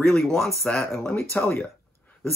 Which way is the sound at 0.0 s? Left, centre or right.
Centre.